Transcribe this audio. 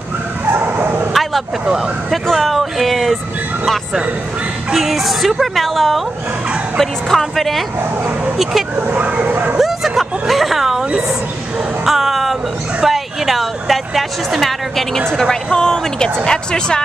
I love Piccolo. Piccolo is awesome. He's super mellow, but he's confident. He could lose a couple pounds, but you know, that's just a matter of getting into the right home and he gets some exercise.